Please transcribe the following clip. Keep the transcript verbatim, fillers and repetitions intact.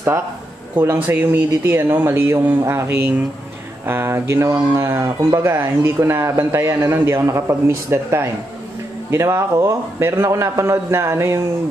Stock, kulang sa humidity, ano, mali yung aking uh, ginawang, uh, kumbaga, hindi ko na bantayan, ano, hindi ako nakapag-miss that time. Ginawa ko, meron ako napanood na ano yung